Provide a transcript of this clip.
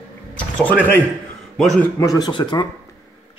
Sur ce les reilles, moi je vais sur cette fin.